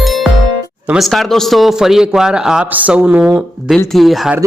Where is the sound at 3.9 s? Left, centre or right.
Centre.